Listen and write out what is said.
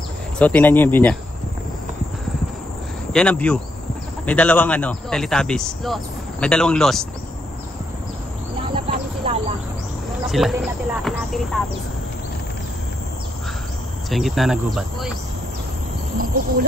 So, tingnan niyo yung view niya. Yan ang view. May dalawang ano, Teletubbies. Los. May dalawang lost. Hinahanap namin si Lala. Yung Sila. Napuli na Teletubbies. So, yung gitna ng gubat. Uy. Mangkukulam.